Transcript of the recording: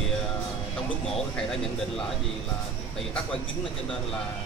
Trong lúc mổ thầy đã nhận định là gì, là tại vì tắc quai kín cho nên là.